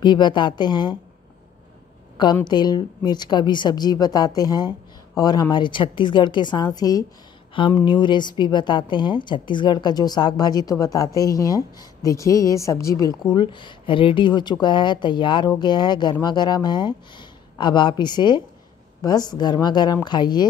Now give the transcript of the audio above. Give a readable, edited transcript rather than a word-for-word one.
भी बताते हैं, कम तेल मिर्च का भी सब्जी बताते हैं और हमारे छत्तीसगढ़ के साथ ही हम न्यू रेसिपी बताते हैं। छत्तीसगढ़ का जो साग भाजी तो बताते ही हैं। देखिए ये सब्जी बिल्कुल रेडी हो चुका है, तैयार हो गया है, गर्मा गर्म है। अब आप इसे बस गर्मा गर्म खाइए।